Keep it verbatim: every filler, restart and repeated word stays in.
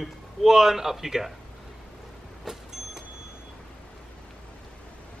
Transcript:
One, up you get.